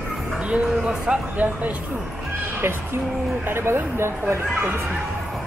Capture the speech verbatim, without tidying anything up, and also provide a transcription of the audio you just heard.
Dia rosak, dia hantar H Q. H Q tak ada barang, dia hantar balik ke sini.